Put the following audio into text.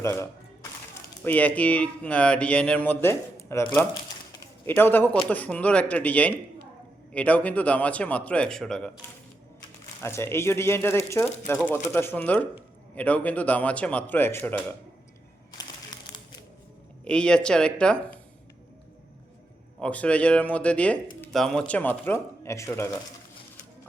টাকা। ওই একই ডিজাইনের মধ্যে রাখলাম। এটাও দেখো কত সুন্দর একটা ডিজাইন, এটাও কিন্তু দাম আছে মাত্র 100 টাকা। আচ্ছা, এই যে ডিজাইনটা দেখছো, দেখো কতটা সুন্দর, এটাও কিন্তু দাম আছে মাত্র 100 টাকা। এই যাচ্ছে আরেকটা অক্সিডাইজারের মধ্যে দিয়ে, দাম হচ্ছে মাত্র 100 টাকা।